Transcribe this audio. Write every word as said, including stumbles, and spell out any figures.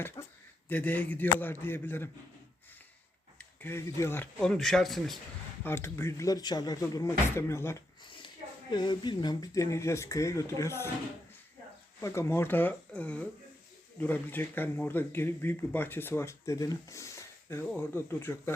Dedeye gidiyorlar diyebilirim. Köye gidiyorlar. Onu düşersiniz. Artık büyüdüler, içerilerde durmak istemiyorlar. Ee, bilmiyorum, bir deneyeceğiz. Köye götürüyoruz. Bakalım orada e, durabilecekler mi? Orada geri- büyük bir bahçesi var dedenin. E, orada duracaklar.